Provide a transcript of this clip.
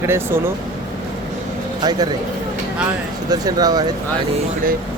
इकडे सोनू, हाय कर रे. सुदर्शन राव आहेत आणि इकडे.